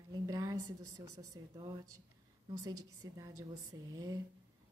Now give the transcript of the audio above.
Lembrar-se do seu sacerdote, não sei de que cidade você é.